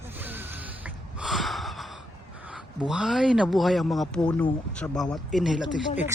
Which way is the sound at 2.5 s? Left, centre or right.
Centre.